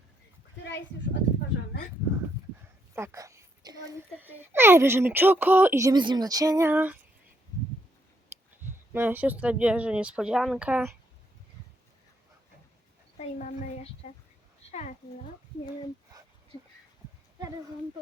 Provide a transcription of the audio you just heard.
Która jest już otworzona. Tak. Bo niestety No i bierzemy czoko, idziemy z nią do cienia. Moja siostra bierze niespodziankę. Tutaj mamy jeszcze Charlotte. Nie wiem, czy zaraz wam.